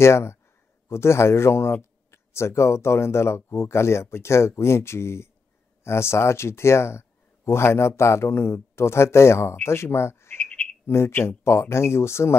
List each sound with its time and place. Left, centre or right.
0.0 s a man's voice: left
10.4 s frog: left
10.9 s a man's voice: left